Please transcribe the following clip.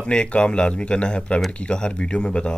आपने एक काम लाजमी करना है, प्राइवेट की का हर वीडियो में बता।